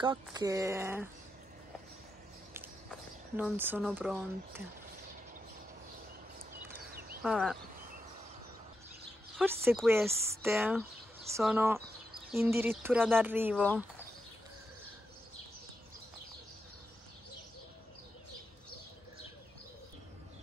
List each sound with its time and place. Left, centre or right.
0.0 s speech: centre
2.9 s speech: centre
6.9 s a sound: right
7.2 s speech: centre
9.3 s speech: centre